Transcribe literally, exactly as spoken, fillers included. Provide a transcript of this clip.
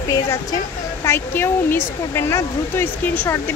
পেয়ে যাচ্ছেন, তাই কেউ মিস করবেন না, দ্রুত স্ক্রিনশট দেবেন।